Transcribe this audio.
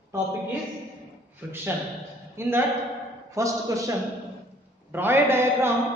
Topic is friction. In that first question, draw a diagram.